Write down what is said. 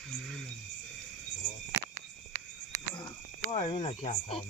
તો એના ક્યાં થાય?